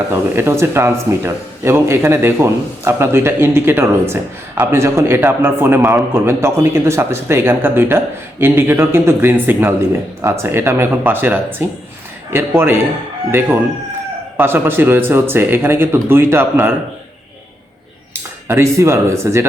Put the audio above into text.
হবে। এটা হচ্ছে ট্রান্সমিটার এবং এখানে দেখুন আপনার দুইটা ইন্ডিকেটর রয়েছে। আপনি যখন এটা আপনার ফোনে মাউন্ট করবেন তখনই কিন্তু সাথে সাথে এখানকার দুইটা ইন্ডিকেটর কিন্তু গ্রিন সিগন্যাল দিবে। আচ্ছা, এটা আমি এখন পাশে রাখছি। এরপরে দেখুন পাশাপাশি রয়েছে হচ্ছে এখানে কিন্তু দুইটা আপনার রিসিভার রয়েছে, যেটা